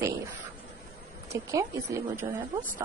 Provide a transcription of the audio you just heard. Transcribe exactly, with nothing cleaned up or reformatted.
Safe, ठीक है, इसलिए वो जो है वो स्टॉप।